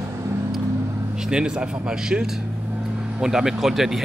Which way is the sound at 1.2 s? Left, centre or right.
Centre.